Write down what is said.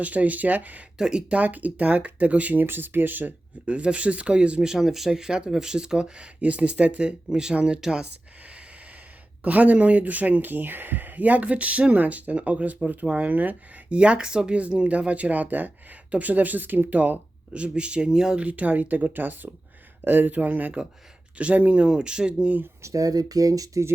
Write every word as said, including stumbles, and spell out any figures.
Szczęście, to i tak, i tak tego się nie przyspieszy. We wszystko jest wmieszany wszechświat, we wszystko jest niestety mieszany czas. Kochane moje duszeńki, jak wytrzymać ten okres porytualny, jak sobie z nim dawać radę, to przede wszystkim to, żebyście nie odliczali tego czasu rytualnego, że minął trzy dni, cztery, pięć, tydzień.